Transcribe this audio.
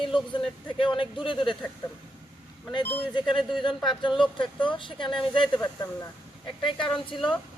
লোকজনের থেকে অনেক দূরে দূরে থাকতাম, মানে যেখানে দুইজন পাঁচজন লোক থাকতো সেখানে আমি যাইতে পারতাম না। একটাই কারণ ছিল।